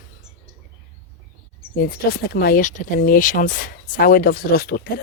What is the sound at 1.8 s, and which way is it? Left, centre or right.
Speech, left.